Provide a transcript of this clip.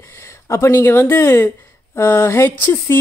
அப்போ நீங்கள் வந்து HC.